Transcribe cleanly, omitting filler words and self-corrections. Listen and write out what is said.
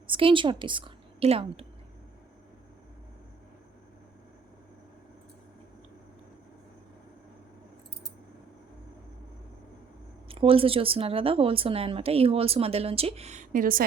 Screen shot తీసుకోండి. ఇలా ఉంటుంది. హోల్స్ చూస్తున్నారు కదా, హోల్స్ ఉన్నాయన్నమాట. ఈ హోల్స్ మధ్యలోంచి మీరు